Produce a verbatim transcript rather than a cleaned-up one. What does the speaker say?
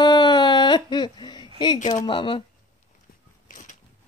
Here you go, Mama.